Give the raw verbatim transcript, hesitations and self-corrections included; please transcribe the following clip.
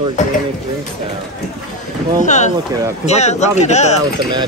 Organic drinks out. Well, Huh. I'll look it up because I could probably Yeah, look it up. get that out with the magic.